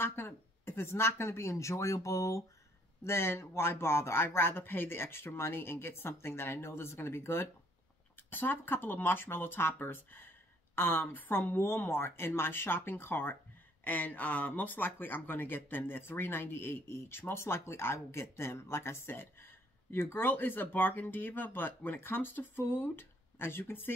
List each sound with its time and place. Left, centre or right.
0.0 s speech: left
3.0 s speech: left